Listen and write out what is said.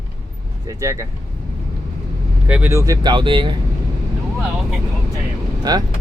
เสียแจ็คอะเคยไปดูคลิปเก่าตัวเองไหม รู้ว่าเขาเห็นของใจ ฮะ